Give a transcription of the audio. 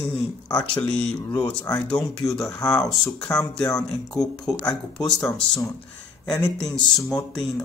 Actually wrote, "I don't build a house, so calm down and I go post them soon. Anything small thing.